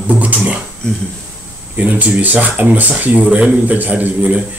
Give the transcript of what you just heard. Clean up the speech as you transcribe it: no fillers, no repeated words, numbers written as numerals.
Bëggatuma. Yonent bi sax am na sax yu ree luñ teg ci xadis bi ñu ne.